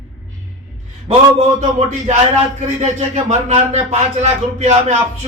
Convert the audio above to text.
બહુ બહુ તો મોટી જાહેરાત કરી દે છે કે મરનારને 5 લાખ રૂપિયા અમે આપશું.